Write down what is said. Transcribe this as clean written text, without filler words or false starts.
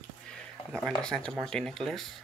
I got my little Santa Muerte necklace.